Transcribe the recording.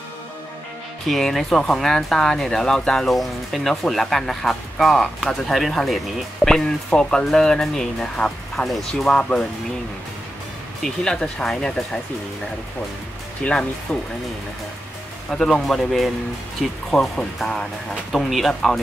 โอเคในส่วนของงานตาเนี่ยเดี๋ยวเราจะลงเป็นเนื้อฝุ่นแล้วกันนะครับ ก็เราจะใช้เป็น palette นี้เป็น Focallure นั่นเองนะครับ palette ชื่อว่า Burning สีที่เราจะใช้เนี่ยจะใช้สีนี้นะครับทุกคนทิรามิสุนั่นเองนะฮะ เราจะลงบริเวณชิดโคนขนตานะฮะตรงนี้แบบเอา